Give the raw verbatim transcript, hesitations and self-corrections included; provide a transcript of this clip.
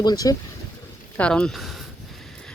বলছে, কারণ।